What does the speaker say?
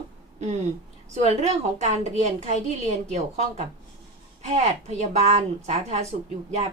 ส่วนเรื่องของการเรียนใครที่เรียนเกี่ยวข้องกับ แพทย์พยาบาล สาธารณสุขยุกยา